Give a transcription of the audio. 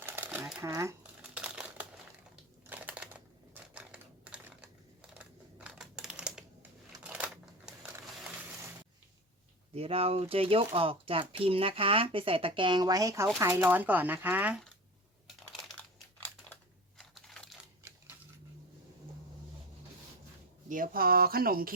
นะคะ เดี๋ยวเราจะยกออกจากพิมพ์นะคะ ไปใส่ตะแกรงไว้ให้เขาคลายร้อนก่อนนะคะ เดี๋ยวพอขนม